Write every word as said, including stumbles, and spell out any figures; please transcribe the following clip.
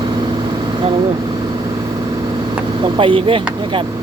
นั่นเลย ต้องไปอีกเด้เนี่ยกัน